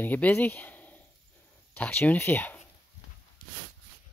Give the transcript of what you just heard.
Gonna get busy. Talk to you in a few.